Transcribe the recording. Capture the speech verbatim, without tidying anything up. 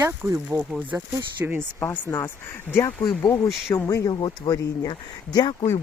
Дякую Богу за те, що Він спас нас. Дякую Богу, що ми Його творіння. Дякую.